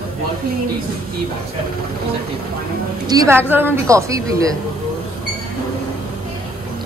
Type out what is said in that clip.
Tea bags. Tea bags और मैं coffee P ले।